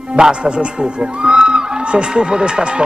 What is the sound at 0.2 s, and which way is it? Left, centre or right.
A man's voice, right.